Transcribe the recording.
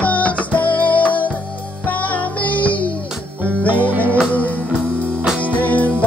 Stand by me, oh baby, stand.